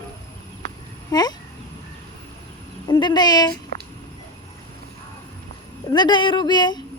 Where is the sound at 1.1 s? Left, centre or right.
Centre.